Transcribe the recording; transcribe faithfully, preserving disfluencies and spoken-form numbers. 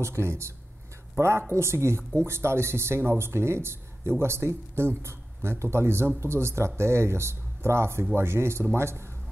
Clientes. Para conseguir conquistar esses cem novos clientes, eu gastei tanto, né? Totalizando todas as estratégias, tráfego, agência e tudo mais.